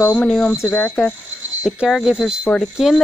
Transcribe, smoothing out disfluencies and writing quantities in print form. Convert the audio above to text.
Komen nu om te werken. De caregivers voor de kinderen.